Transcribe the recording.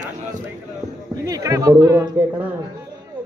ನಮ್ಮ ಹುಡುಗರು ಹಂಗೆ ಕಣ.